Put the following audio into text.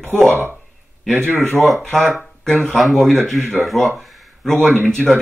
破了。也就是说，他跟韩国瑜的支持者说，如果你们接到。